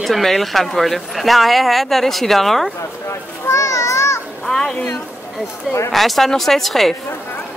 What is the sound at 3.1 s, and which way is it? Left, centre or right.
Children playing, left.